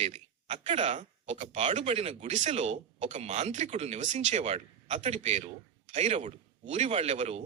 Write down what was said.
అక్కడ ఒక పాడుబడిన గుడిసెలో ఒక మాంత్రికుడు నివసించేవాడు. అతడి పేరు భైరవుడు. ఊరి వాళ్ళెవరూ.